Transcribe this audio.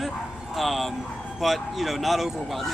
But, you know, not overwhelming.